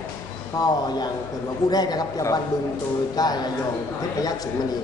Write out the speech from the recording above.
ก็อย่างเปิดหัวคู่แรกนะครับเจ้าบ้านบึงโตโยต้าระยองกับเพชรพยัคฆ์สิงห์มณี